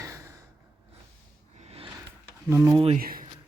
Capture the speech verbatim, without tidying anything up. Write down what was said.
На новий.